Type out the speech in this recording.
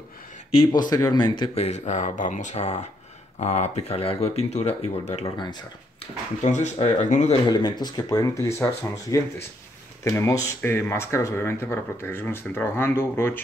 Y posteriormente pues vamos a aplicarle algo de pintura y volverlo a organizar. Entonces, algunos de los elementos que pueden utilizar son los siguientes. Tenemos máscaras, obviamente, para protegerse cuando estén trabajando, broches.